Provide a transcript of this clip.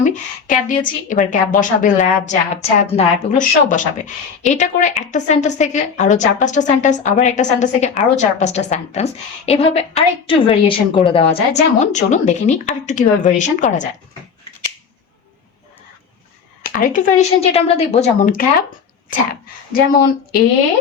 আমি ক্যাপ দিয়েছি, এবার ক্যাপ বসাবে, lab, jab, tap, nap এগুলো সব বসাবে। এটা করে একটা সেন্টেন্স থেকে আরো চার পাঁচটা সেন্টেন্স, আবার একটা সেন্টেন্স থেকে আরো চার পাঁচটা সেন্টেন্স, এভাবে আরেকটু ভেরিয়েশন করে দেওয়া যায়। যেমন চলুন দেখে নিই আরেকটু কিভাবে ভেরিয়েশন করা যায়। আরেকটু ভেরিয়েশন যেটা আমরা দেখবো, যেমন ক্যাপ ট্যাপ, যেমন এ।